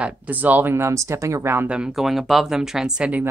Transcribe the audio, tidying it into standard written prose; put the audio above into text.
Dissolving them, stepping around them, going above them, transcending them.